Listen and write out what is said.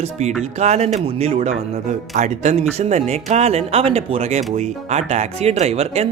സ്പീഡിൽ കാലന്റെ മുന്നിലൂടെ വന്നത്. അടുത്ത നിമിഷം തന്നെ കാലൻ അവന്റെ പുറകെ പോയി. ആ ടാക്സി ഡ്രൈവർ.